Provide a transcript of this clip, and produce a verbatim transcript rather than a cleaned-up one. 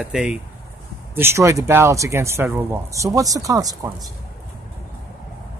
They destroyed the ballots against federal law. So what's the consequence?